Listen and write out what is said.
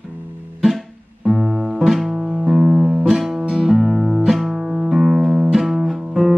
(no speech)